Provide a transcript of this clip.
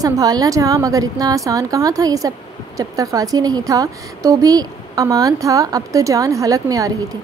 संभालना चाहा, मगर इतना आसान कहाँ था ये सब। जब तक गाज़ी नहीं था तो भी अमान था, अब तो जान हलक में आ रही थी।